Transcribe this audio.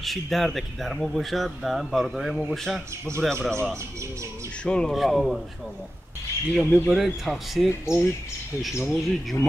Чӣ дарде ки дар мо бошад, дар бародарои мо бошад, бибуря бирава. Иншолло, раҳмат. Инро мебарем тақсир оби пешнамози ҷумъа.